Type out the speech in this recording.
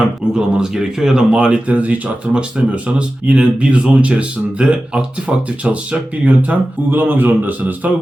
Uygulamanız gerekiyor ya da maliyetlerinizi hiç arttırmak istemiyorsanız yine bir zone içerisinde aktif aktif çalışacak bir yöntem uygulamak zorundasınız. Tabii.